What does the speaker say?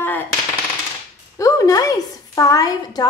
Ooh, nice, $5.